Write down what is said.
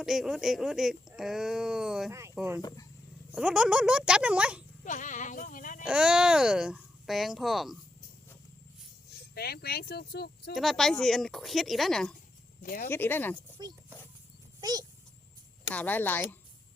ดอีก รุดอีก รุดอีก เออ โอน รุด รุด รุด รุด จับหน่อยมวย เออ แปลงพร้อม แปลง แปลง ซุก ซุก ซุก จะได้ไปสิ อันคิดอีกแล้วน่ะ เดี๋ยว คิดอีกแล้วน่ะ หาหลายๆ